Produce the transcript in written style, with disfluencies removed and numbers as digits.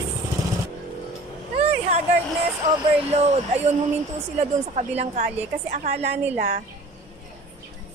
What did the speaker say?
Ay, haggardness overload. Ayun, huminto sila doon sa kabilang kalye kasi akala nila.